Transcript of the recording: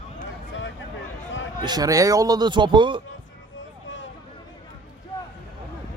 Dışarıya yolladı topu.